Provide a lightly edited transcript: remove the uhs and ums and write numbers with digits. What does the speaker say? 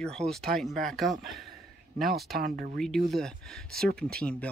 Your hose tightened back up. Now it's time to redo the serpentine belt.